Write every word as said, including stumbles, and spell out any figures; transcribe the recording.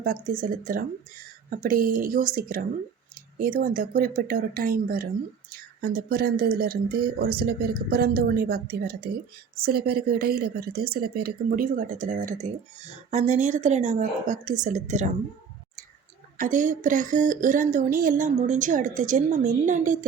பக்தி செலுத்துகிறோம். அப்படி யோசிக்கிறோம். ஏதோ அந்த குறிப்பிட்ட ஒரு டைம் வரும். அந்த பிறந்ததுலேருந்து ஒரு சில பேருக்கு பிறந்த உடனே பக்தி வருது, சில பேருக்கு இடையில வருது, சில பேருக்கு முடிவு கட்டத்தில் வருது. அந்த நேரத்தில் நாம் பக்தி செலுத்துகிறோம். அதே பிறகு இறந்தோடனே எல்லாம் முடிஞ்சு அடுத்த ஜென்மம் என்னன்றே.